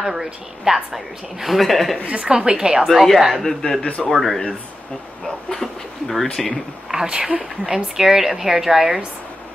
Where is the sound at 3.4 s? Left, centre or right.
Centre.